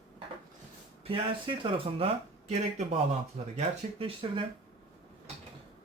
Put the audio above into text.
PLC tarafında gerekli bağlantıları gerçekleştirdim.